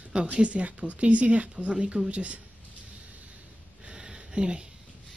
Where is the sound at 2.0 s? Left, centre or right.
Right.